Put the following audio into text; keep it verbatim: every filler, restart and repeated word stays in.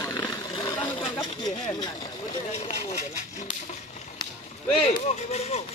Weh.